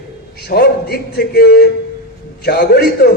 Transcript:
সব দিক থেকে জাগরিত।